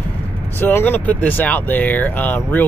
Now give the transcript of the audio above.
So I'm going to put this out there real